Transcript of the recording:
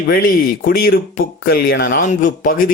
வெளி குடியிருப்புகள் என 4 பகுதி.